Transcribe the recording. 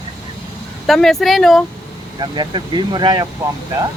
ತಮ್ಮ ಹೆಸರೇನು? ನಮ್ಮ ಹೆಸರು ಭೀಮರಾಯಪ್ಪ ಅಂತ.